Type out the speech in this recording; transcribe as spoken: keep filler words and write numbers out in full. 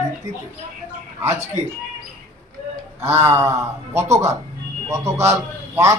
ভিত্তিতে আজকে আহ, গতকাল গতকাল পাঁচ।